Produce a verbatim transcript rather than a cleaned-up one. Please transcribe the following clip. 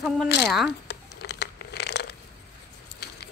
Thông minh này ạ?